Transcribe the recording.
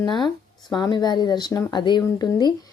స్వామివారి దర్శనం అదే ఉంటుంది.